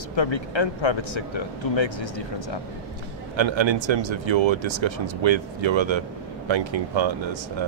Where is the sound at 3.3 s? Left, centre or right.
Right.